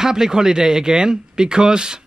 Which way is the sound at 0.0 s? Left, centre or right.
Centre.